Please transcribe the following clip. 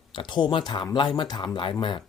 ก็โทรมาถามไลน์มาถามหลายมาก